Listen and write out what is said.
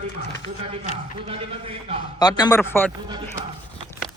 Lot number 40.